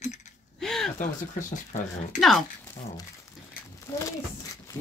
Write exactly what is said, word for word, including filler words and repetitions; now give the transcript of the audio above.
I thought it was a Christmas present. No. Oh. Nice.